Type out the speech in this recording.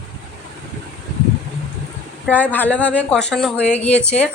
প্রায় ভালোভাবে কষানো হয়ে গিয়েছে।